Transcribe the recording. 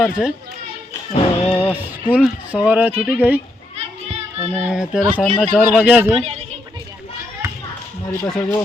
છે. સ્કૂલ સવારે છૂટી ગઈ અને અત્યારે સાંજના 4 વાગ્યા છે. મારી પાસે જો.